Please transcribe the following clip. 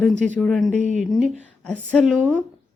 నుంచి చూడండి ఎన్ని అస్సలు.